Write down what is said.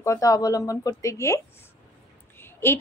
অবলম্বন করতে গিয়ে। এই।